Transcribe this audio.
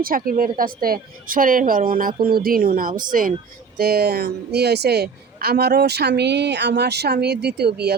সাকিবের কাছ থেকে সরে পারবো না কোনো দিনও না, বুঝছেন? তে ই হয়েছে, আমারও স্বামী, আমার স্বামী দ্বিতীয় বিয়ে।